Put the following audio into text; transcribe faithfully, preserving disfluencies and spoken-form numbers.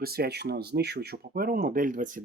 Присвячено знищувачу паперу модель двадцять.